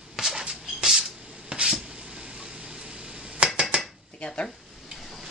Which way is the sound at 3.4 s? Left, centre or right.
Right.